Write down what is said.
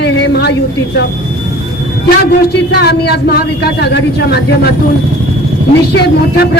हे महायुतीचं. त्या गोष्टीचा आम्ही आज महाविकास आघाडीच्या माध्यमातून निषेध मोठ्या.